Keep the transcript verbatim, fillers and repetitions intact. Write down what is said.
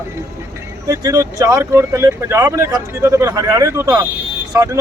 تے جدوں چار کروڑ کلے پنجاب نے خرچ کیتا، تے فیر ہریانے توں تاں ساڈے۔